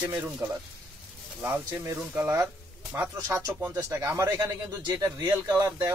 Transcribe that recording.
Maroon colour, লালচে maroon colour, মাত্র 750 টাকা। আমার এখানে কিন্তু যেটা রিয়েল কালার।